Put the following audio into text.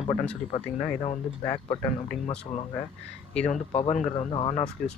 Button சொல்லி பார்த்தீங்கன்னா இதான் வந்து பேக் பட்டன் அப்படின்னு மாதிரி சொல்லுவாங்க. இது வந்து பவருங்கிறத வந்து on off use.